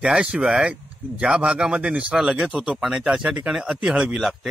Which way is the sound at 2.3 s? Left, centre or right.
Centre.